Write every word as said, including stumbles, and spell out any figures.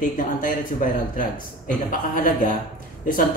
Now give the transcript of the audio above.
Take ng antiretroviral drugs ay napakahalaga. Isang